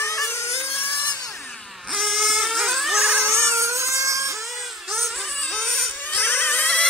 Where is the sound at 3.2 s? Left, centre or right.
Right.